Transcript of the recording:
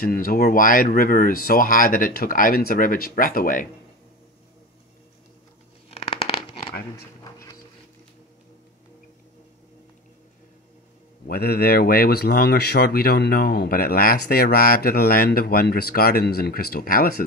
Over wide rivers so high that it took Ivan Tsarevitch's breath away. Whether their way was long or short, we don't know, but at last they arrived at a land of wondrous gardens and crystal palaces.